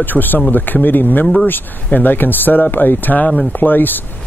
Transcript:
With some of the committee members, and they can set up a time and place.